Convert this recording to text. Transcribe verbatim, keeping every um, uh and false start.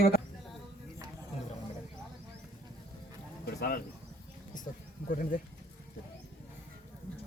ఇంకోటి.